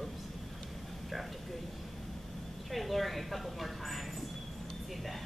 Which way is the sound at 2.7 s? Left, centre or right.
Centre.